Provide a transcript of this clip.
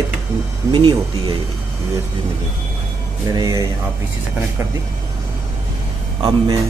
Mini होती है, USB mini. मैंने ये यहाँ पीसी से कनेक्ट कर दी। अब मैं